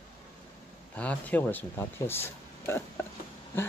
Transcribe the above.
다 튀어버렸습니다. 다 튀었어.